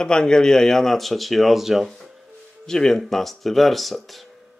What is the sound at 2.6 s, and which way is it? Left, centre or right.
A man's voice, centre.